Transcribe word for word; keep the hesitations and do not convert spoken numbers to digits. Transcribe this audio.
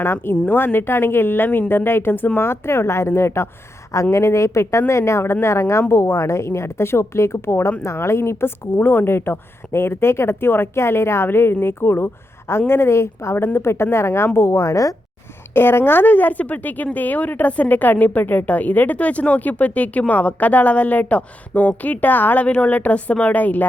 ഇന്ന് വന്നിട്ടാണെങ്കിൽ എല്ലാം വിന്ററിന്റെ ഐറ്റംസ് മാത്രമേ ഉള്ളായിരുന്നു കേട്ടോ. അങ്ങനെ ദേ പെട്ടെന്ന് തന്നെ അവിടെ നിന്ന് ഇറങ്ങാൻ പോവാണ്. ഇനി അടുത്ത ഷോപ്പിലേക്ക് പോകണം. നാളെ ഇനിയിപ്പോൾ സ്കൂളും ഉണ്ട് കേട്ടോ. നേരത്തെ കിടത്തി ഉറക്കിയാലേ രാവിലെ എഴുന്നേക്കുള്ളൂ. അങ്ങനെ ദേ അവിടെ നിന്ന് പെട്ടെന്ന് ഇറങ്ങാൻ പോവാണ്. ഇറങ്ങാന്ന് വിചാരിച്ചപ്പോഴത്തേക്കും ദേ ഒരു ഡ്രസ്സ് എന്റെ കണ്ണിപ്പെട്ട് കേട്ടോ. ഇതെടുത്ത് വെച്ച് നോക്കിയപ്പോഴത്തേക്കും അവക്കത് അളവല്ല കേട്ടോ. നോക്കിയിട്ട് ആ അളവിനുള്ള ഡ്രസ്സും അവിടെ ഇല്ല.